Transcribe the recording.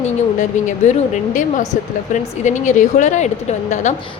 நீங்கள் உணர்வீங்க. வெறும் 2 மாதத்தில் ஃப்ரெண்ட்ஸ். இதை நீங்கள் ரெகுலராக எடுத்துகிட்டு வந்தால் தான்.